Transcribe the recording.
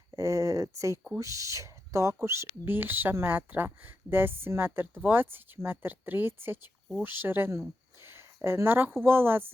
Цей кущ також більше метра, десь 1,20 м, 1,30 м у ширину. Нарахувала.